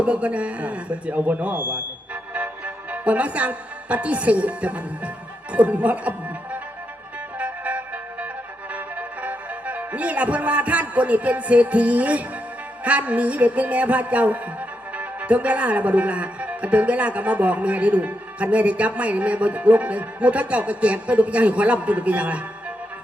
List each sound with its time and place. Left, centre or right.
0.0 s speech: right
7.3 s music: right
8.7 s speech: right